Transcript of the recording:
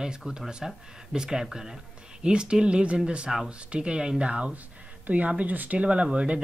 इसको थोड़ा सा डिस्क्राइब कर रहा है। He still lives in this house, ठीक है, या इन the house. तो यहाँ पे जो स्टिल वाला वर्ड है।